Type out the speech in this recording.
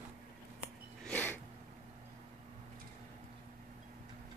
(no speech)